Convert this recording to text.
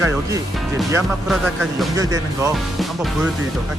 여기 이제 미얀마 프라자까지 연결되는 거 한번 보여드리도록 할게요.